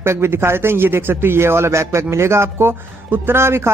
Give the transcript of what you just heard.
भी दिखा देते हैं। ये देख सकते हो ये वाला बैकपैक मिलेगा आपको, उतना भी।